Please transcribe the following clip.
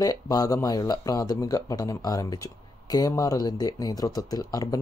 ഭാഗമായുള്ള പ്രാഥമിക പഠനം ആരംഭിച്ചു. KMRLന്റെ നേതൃത്വത്തിൽ അർബൻ.